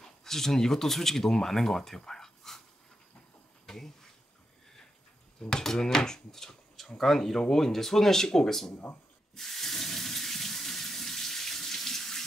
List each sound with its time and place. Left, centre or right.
0.0 s speech: centre
3.6 s a sound: centre
5.4 s speech: centre
9.3 s water: centre